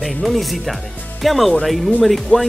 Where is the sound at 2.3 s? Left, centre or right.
Left.